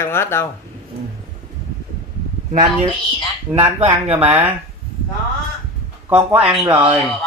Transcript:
Con ếch đâu? Nan như Nan có ăn rồi mà. Có. Con có ăn rồi.